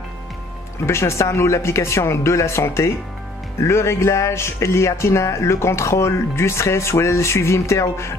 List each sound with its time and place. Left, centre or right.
0.8 s speech: left